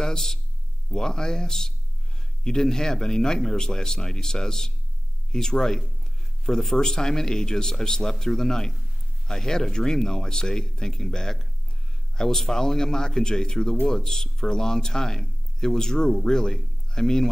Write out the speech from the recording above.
Says. What? I ask. You didn't have any nightmares last night, he says. He's right. For the first time in ages, I've slept through the night. I had a dream, though, I say, thinking back. I was following a mockingjay through the woods for a long time. It was Rue, really. I mean,